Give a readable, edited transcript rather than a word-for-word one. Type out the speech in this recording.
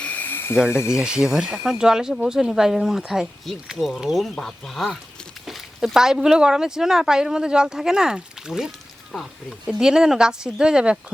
জলটা দিয়ে আসি এবার। এখন জল এসে পৌঁছয়নি পাইপের মাথায়। কি গরম বাবা! ওই পাইপগুলো গরমে ছিল না, আর পাইপের মধ্যে জল থাকে না। ওরে বাপরে! দিয়ে না যেন গাছ সিদ্ধ হয়ে যাবে এখন।